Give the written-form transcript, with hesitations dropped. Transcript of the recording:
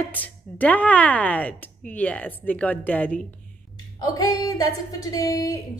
Dad. Yes, they got daddy. Okay, that's it for today.